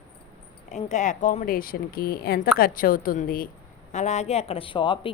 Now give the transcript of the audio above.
ఇంకా అకామిడేషన్కి ఎంత ఖర్చు అవుతుంది, అలాగే అక్కడ షాపింగ్.